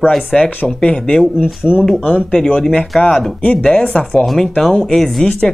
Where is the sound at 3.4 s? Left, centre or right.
Left.